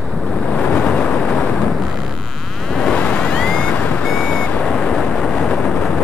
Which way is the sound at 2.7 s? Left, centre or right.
Centre.